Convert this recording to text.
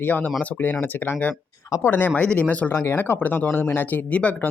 ரியா வந்து மனசுக்குள்ளேயே நினச்சிக்கிறாங்க. அப்போ உடனே மைதிலியுமே சொல்கிறாங்க, எனக்கும் அப்படி தான் தோணுது மீனாட்சி, தீபா கிட்ட.